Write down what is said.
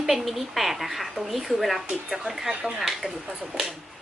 เป็นมินิ8นะคะ ตรงนี้คือเวลาปิดจะค่อนข้างต้องงัดกันอยู่พอสมควร